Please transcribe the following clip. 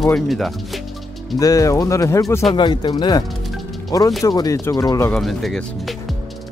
보입니다. 근데 오늘은 헬구산 가기 때문에 오른쪽으로 이쪽으로 올라가면 되겠습니다.